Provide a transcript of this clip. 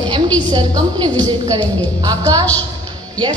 MD sir company visit करेंगे। आकाश। Yes.